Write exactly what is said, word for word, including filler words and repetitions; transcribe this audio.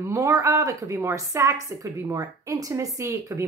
More of, it could be more sex, it could be more intimacy, it could be